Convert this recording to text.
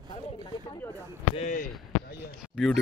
Beautiful.